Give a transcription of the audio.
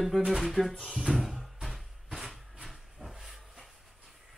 Den her weekend.